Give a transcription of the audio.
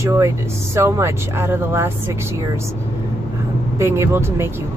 Enjoyed so much out of the last 6 years, being able to make you